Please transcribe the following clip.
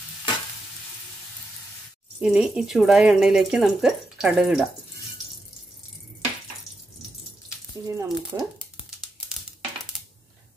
ഇനി ഈ ചൂടായ എണ്ണയിലേക്ക് നമുക്ക് കടുകിടാം. ഇനി നമുക്ക്